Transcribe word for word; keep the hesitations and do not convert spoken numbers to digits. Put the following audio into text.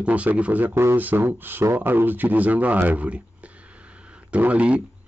Consegue fazer a correção só utilizando a árvore. Então ali.